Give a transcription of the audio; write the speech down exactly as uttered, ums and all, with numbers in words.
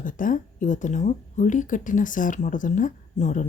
ಸ್ವಾಗತ. ಇವತ್ತು ನಾವು ಹುರುಳಿ ಕಟ್ಟಿನ ಸಾರು ಮಾಡೋದನ್ನು ನೋಡೋಣ.